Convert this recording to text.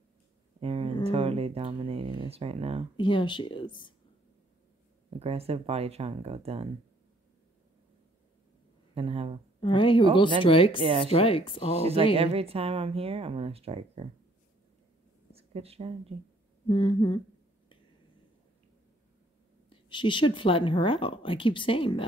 Erin totally dominating this right now. Yeah, she is. Aggressive body triangle done. Gonna have a... All right, here we go. Strikes, yeah, strikes all she's like, every time I'm here, I'm gonna strike her. It's a good strategy. Mm-hmm. She should flatten her out. I keep saying that.